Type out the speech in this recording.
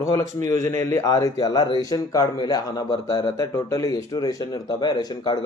ಗೃಹಲಕ್ಷ್ಮಿ ಯೋಜನೆಯಲ್ಲಿ ಆ ರೀತಿ ಅಲ್ಲ, ರೇಷನ್ ಕಾರ್ಡ್ ಮೇಲೆ ಹಣ ಬರ್ತಾ ಇರುತ್ತೆ. ಟೋಟಲಿ ಎಷ್ಟು ರೇಷನ್ ಇರ್ತವೆ, ರೇಷನ್ ಕಾರ್ಡ್.